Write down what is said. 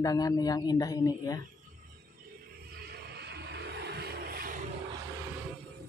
Pemandangan yang indah ini ya.